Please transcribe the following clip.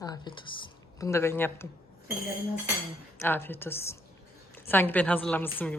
Afiyet olsun. Bunu da ben yaptım. Ellerine sağlık. Afiyet olsun. Sanki ben hazırlamışsın gibi.